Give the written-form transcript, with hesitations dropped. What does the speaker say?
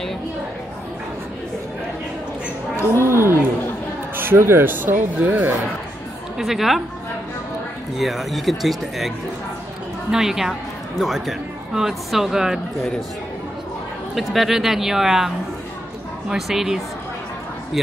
Ooh, sugar is so good. Is it good? Yeah, you can taste the egg. No, you can't. No, I can't. Oh, it's so good. Yeah, it is. It's better than your Mercedes.